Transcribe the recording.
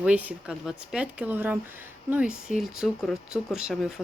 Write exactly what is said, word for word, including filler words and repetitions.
Висівка двадцять п'ять кілограмів, ну і сіль, цукор, цукор ще ми.